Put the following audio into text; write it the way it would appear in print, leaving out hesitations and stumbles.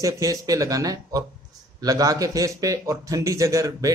Face पे लगाना है और लगा के फेस पे और ठंडी जगह।